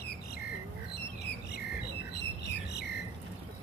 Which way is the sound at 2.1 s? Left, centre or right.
Left.